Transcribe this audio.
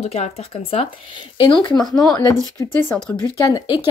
De caractères comme ça. Et donc maintenant, la difficulté c'est entre Vulcan et